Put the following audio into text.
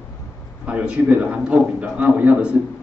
啊，有区别的含透明的，那我要的是。